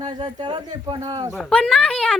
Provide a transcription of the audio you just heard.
त्याला दे 50. पण नाही.